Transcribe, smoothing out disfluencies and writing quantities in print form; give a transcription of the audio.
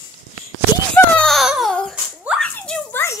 Pizza! Why did you buy